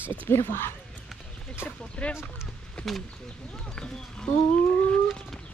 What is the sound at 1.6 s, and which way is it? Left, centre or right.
Speech, left.